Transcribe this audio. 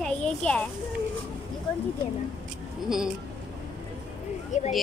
ये क्या है? ये कौन सी गेम है? ये।